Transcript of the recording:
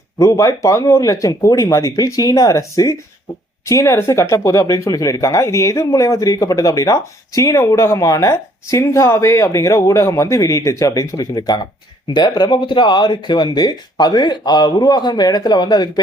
ரூபாய் 11 லட்சம் கோடி மதிப்பில் சீன அரசு கட்டப்போகுது அப்படின்னு சொல்லியிருக்காங்க. இது எது மூலியமா தெரிவிக்கப்பட்டது அப்படின்னா சீன ஊடகமான சின்ஹாவே அப்படிங்கிற ஊடகம் வந்து வெளியிட்டுச்சு அப்படின்னு சொல்லியிருக்காங்க. இந்த பிரம்மபுத்திரா ஆறுக்கு வந்து அது உருவாகும் இடத்துல வந்து அதுக்கு